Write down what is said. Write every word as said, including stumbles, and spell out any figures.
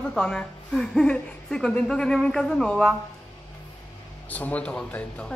Tone, sei contento che andiamo in casa nuova? Sono molto contento.